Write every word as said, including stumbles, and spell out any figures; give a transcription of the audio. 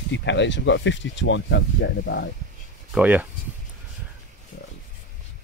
Pellets, I've got a fifty to one chance of getting a bite. Got you.